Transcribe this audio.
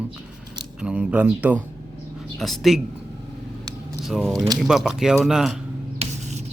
Anong brand to? Astig. So yung iba pakyaw na.